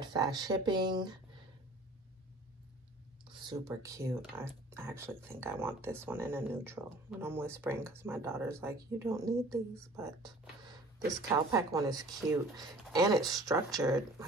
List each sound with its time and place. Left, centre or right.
0.0 s speech: centre
3.3 s speech: centre